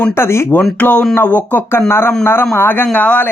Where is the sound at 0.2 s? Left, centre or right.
Left.